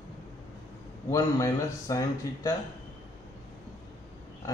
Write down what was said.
One minus sine theta.